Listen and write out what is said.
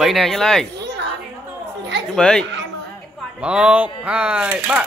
Bị nè, nhanh lên. Chuẩn bị. 1, 2, 3.